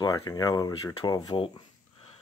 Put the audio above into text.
Black and yellow is your 12 volt.